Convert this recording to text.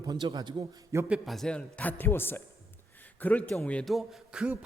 번져가지고 옆에 밭을 다 태웠어요. 그럴 경우에도 그